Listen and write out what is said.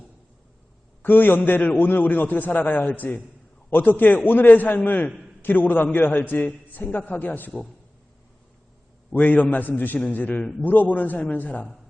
그 연대를 오늘 우리는 어떻게 살아가야 할지, 어떻게 오늘의 삶을 기록으로 남겨야 할지 생각하게 하시고 왜 이런 말씀 주시는지를 물어보는 삶을 살아.